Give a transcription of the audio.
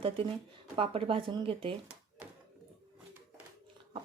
पद्धतीने पापड भाजून घेते.